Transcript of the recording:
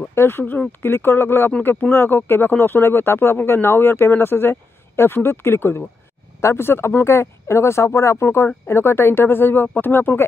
এই অপশ্যনটোত ক্লিক কৰাৰ লগে লগে আপোনালোকে পুনৰ আকৌ কেইবাখনো অপশ্যন আহিব। তাৰপৰা আপোনালোকে নাও ইয়াৰ পে'মেণ্ট আছে যে, এই অপশ্যনটোত ক্লিক কৰি দিব। তাৰপিছত আপোনালোকে এনেকৈ চাব পাৰে, আপোনালোকৰ এনেকুৱা এটা ইণ্টাৰফেচ আহিব। প্ৰথমে আপোনালোকে।